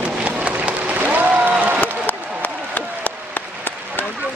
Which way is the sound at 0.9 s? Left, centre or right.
Right.